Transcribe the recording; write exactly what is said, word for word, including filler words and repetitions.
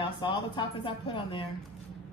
Y'all saw all the toppings I put on there.